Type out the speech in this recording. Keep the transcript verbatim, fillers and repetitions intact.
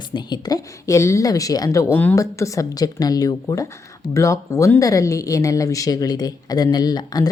ಸ್ನೇಹಿತರೆ, ಎಲ್ಲ ವಿಷಯ ಅಂದರೆ ಒಂಬತ್ತು ಸಬ್ಜೆಕ್ಟ್ನಲ್ಲಿಯೂ ಕೂಡ ಬ್ಲಾಕ್ ಒಂದರಲ್ಲಿ ಏನೆಲ್ಲ ವಿಷಯಗಳಿದೆ ಅದನ್ನೆಲ್ಲ ಅಂದರೆ.